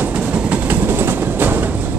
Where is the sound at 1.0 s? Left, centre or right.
Right.